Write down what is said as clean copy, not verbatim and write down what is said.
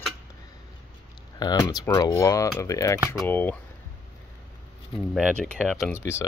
It's where a lot of the actual magic happens besides